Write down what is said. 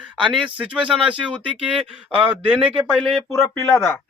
आणि सिच्युएशन अशी होती की देने के पहले ये पूरा पीला था.